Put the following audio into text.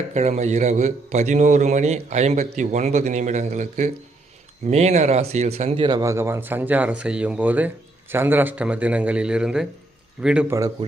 கிழமை இரவு 11:59 மீன ராசியில் சந்திர பகவான் சஞ்சாரம் செய்யும் போது சந்திராஷ்டம தினங்களிலிருந்து விடுபடக்கூடிய.